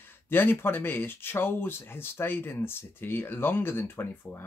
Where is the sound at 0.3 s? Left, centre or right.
Left.